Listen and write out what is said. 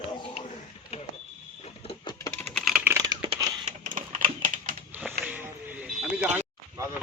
আমি।